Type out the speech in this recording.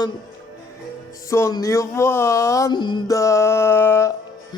Son yuvanda.